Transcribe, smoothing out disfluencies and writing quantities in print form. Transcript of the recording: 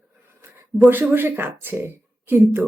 বসে বসে কাঁদছে। কিন্তু।